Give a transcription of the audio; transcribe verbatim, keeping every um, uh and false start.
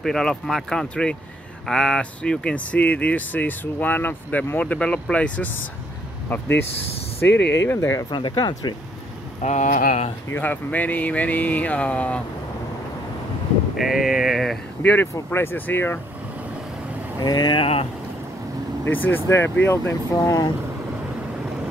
Capital of my country. As you can see, this is one of the more developed places of this city, even the, from the country. Uh, you have many, many uh, uh, beautiful places here. And this is the building from